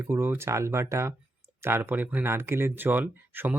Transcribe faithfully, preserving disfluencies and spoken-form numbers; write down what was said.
গুঁড়ো, চাল বাটা, তারপরে ওখানে নারকেলের জল সমস্ত।